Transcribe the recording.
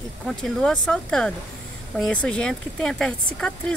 E continua soltando. Conheço gente que tem até cicatriz.